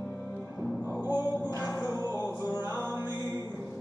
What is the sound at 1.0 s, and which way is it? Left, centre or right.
Music, right.